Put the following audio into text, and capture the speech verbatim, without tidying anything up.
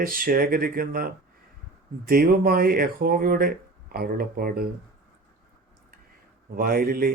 ശേഖരിക്കുന്ന ദൈവമായ യഹോവയുടെ അരുളപ്പാട്. വയലിലെ.